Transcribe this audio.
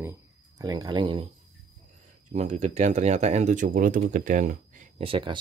Kaleng-kaleng ini. Cuma kegedean ternyata N70 itu kegedean. Ini saya kasih.